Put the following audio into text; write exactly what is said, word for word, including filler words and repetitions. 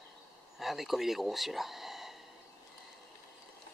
Regardez comme il est gros celui-là.